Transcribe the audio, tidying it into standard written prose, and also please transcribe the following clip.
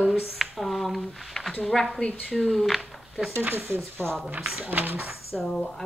Directly to the synthesis problems. So I